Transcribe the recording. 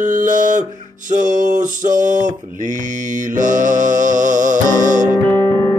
Love, so softly, love.